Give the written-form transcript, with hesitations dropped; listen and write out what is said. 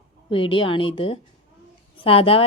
Video ആണിത്. സാധാ.